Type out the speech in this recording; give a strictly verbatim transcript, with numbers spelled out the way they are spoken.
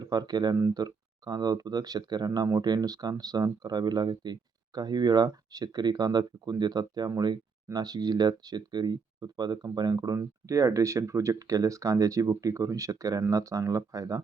फेरफार केल्यानंतर कांदा उत्पादक शेतकऱ्यांना मोठे नुकसान सहन करावे लागते. काही वेळा शेतकरी कांदा फेकून देतात. त्यामुळे नाशिक जिल्ह्यात शेतकरी उत्पादक कंपन्यांकडून डिहायड्रेशन प्रोजेक्ट केल्यास कांद्याची भुकटी करून शेतकऱ्यांना चांगला फायदा.